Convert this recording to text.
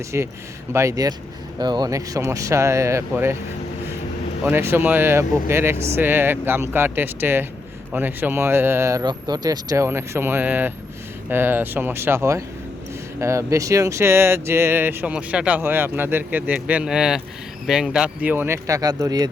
বাংলাদেশি ভাইদের অনেক সমস্যায় পড়ে। অনেক সময় বুকের এক্স রে, গামকা টেস্টে, অনেক সময় রক্ত টেস্টে অনেক সময় সমস্যা হয়। বেশি অংশে যে সমস্যাটা হয় আপনাদেরকে দেখবেন, ব্যাংক ডাব দিয়ে অনেক টাকা ধরিয়ে।